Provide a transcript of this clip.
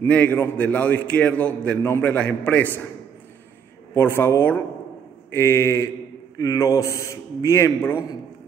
Negros del lado izquierdo del nombre de las empresas. Por favor, los miembros.